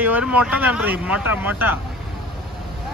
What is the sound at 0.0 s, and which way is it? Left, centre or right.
Speech, centre.